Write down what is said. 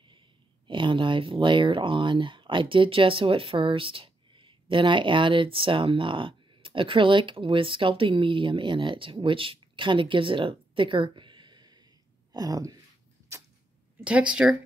And I've layered on. I did gesso it first. Then I added some acrylic with sculpting medium in it, which kind of gives it a thicker texture.